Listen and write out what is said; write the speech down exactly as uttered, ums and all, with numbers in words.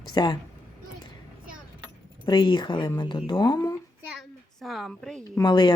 Все. Приїхали ми додому. Сам приїхав. Малий.